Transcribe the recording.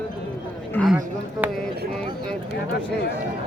আর একজন তো এই তো শেষ।